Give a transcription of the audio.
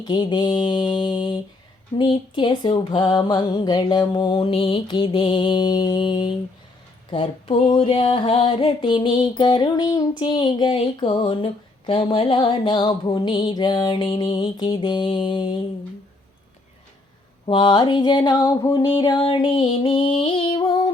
నీకిదే. నిత్య శుభ మంగళము నీకిదే. కర్పూర హారతిని కరుణించి గైకోను కమలానాభుని రాణి నీకిదే. వారిజనాభుని రాణి నీవు.